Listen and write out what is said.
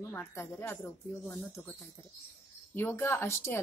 ಮಾಡ್ತಾ ಇದ್ದಾರೆ, ಅದರ ಉಪಯೋಗವನ್ನು ತಗೋತಾ ಇದ್ದಾರೆ. ಯೋಗ ಅಷ್ಟೇ.